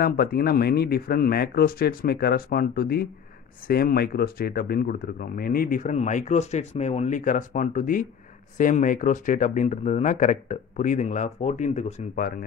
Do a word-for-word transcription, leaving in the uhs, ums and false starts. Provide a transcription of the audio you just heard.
பார்த்தீங்கன்னா many different macro states may correspond to the same microstate அப்படின்னு கொடுத்துருக்குறோம். Many different microstates may only correspond to the same microstate அப்படின்னு இருந்ததுன்னா correct. புரியுதுங்களா? Fourteenth question பாருங்கள்.